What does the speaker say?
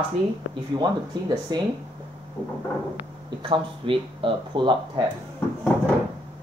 Lastly, if you want to clean the sink, it comes with a pull-up tab.